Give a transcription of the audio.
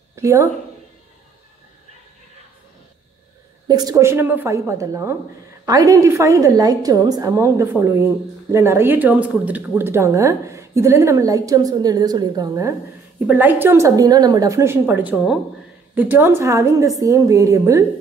Clear? Next question number 5 பார்த்தலாம். Identify the like terms among the following. இதில் நிறைய terms கொடுத்துட்டாங்க. இதுலேருந்து நம்ம லைக் டேர்ம்ஸ் வந்து எழுத சொல்லியிருக்காங்க. இப்போ லைக் டேர்ம்ஸ் அப்படின்னா நம்ம டெஃபினேஷன் படித்தோம். The terms having the same variable.